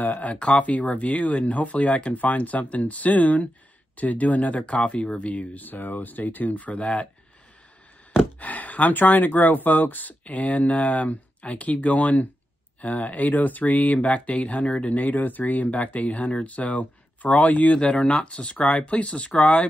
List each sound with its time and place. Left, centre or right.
0.2 s speech: left
8.4 s speech: left
15.0 s speech: left
18.1 s speech: left